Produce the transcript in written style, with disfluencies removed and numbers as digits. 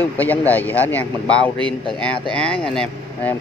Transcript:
Có vấn đề gì hết nha, mình bao riêng từ A tới Á nha anh em. Anh em.